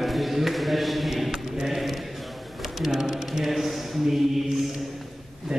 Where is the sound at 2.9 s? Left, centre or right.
Centre.